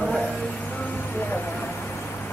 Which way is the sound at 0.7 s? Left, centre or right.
Left.